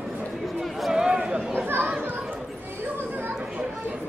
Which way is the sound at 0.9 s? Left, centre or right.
Centre.